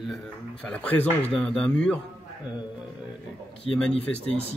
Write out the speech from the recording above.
Enfin, la présence d'un mur qui est manifestée ici.